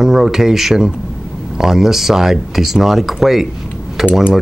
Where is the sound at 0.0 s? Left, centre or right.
Centre.